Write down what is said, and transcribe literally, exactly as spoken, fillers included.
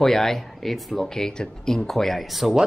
Koyai, it's located in Koyai. So what